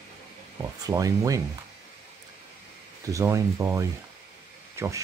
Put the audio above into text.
Well, flying wing. Designed by Josh.